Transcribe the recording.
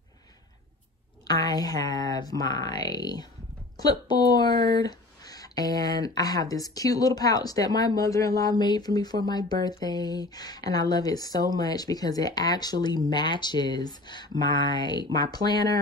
I have my clipboard, and I have this cute little pouch that my mother-in-law made for me for my birthday. And I love it so much because it actually matches my planner.